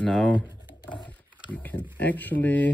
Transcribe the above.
Now you can actually